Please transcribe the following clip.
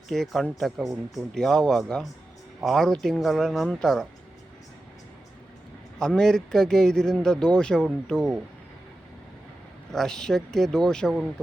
ಕಂಟಕ ಉಂಟು. ಯಾವಾಗ? 6 ತಿಂಗಳ ನಂತರ. ಅಮೆರಿಕಕ್ಕೆ ಇದರಿಂದ ದೋಷ ಉಂಟು, ರಷ್ಯಾಕ್ಕೆ ದೋಷ ಉಂಟು.